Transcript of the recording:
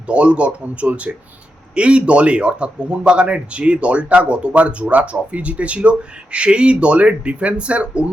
দল গঠন চলছে। এই দলে অর্থাৎ মোহনবাগানের যে দলটা গতবার জোড়া ট্রফি জিতেছিল, সেই দলের ডিফেন্সের